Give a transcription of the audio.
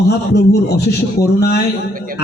মহাপ্রভুর অশেষ করুণায়।